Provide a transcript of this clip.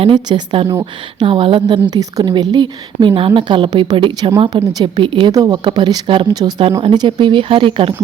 Manage చేస్తాను. నా వాళ్ళందరిని తీసుకుని వెళ్ళి మీ నాన్న కాళ్ళపై పడి క్షమాపణ చెప్పి ఏదో ఒక పరిష్కారం చూస్తాను అని చెప్పి విహారీ కనక.